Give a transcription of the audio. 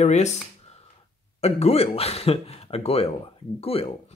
Here is a Guile. A Guile. Guile.